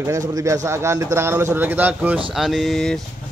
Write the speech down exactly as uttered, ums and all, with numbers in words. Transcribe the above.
Harganya seperti biasa akan diterangkan oleh saudara kita Gus Anis.